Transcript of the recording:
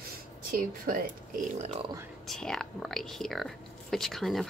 to put a little tab right here, which kind of